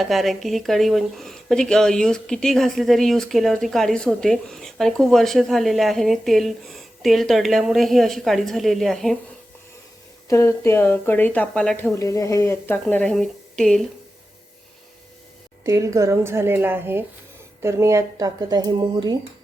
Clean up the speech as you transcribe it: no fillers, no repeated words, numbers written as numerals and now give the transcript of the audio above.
कारण की ही कढई म्हणजे यूज किती घासली तरी यूज केल्यावरती काळीच होते आणि खूप वर्ष झालेले आहे आणि तेल तेल तडल्यामुळे ही अशी काळी झालेली आहे. तर ते कढई तापाला ठेवलेली आहे. यात टाकणार आहे मी तेल. तेल गरम झालेलं आहे, तर मी यात टाकत आहे मोहरी.